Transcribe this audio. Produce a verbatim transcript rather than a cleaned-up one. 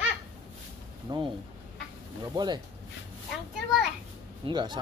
No, nggak boleh. Yang kecil boleh? Enggak.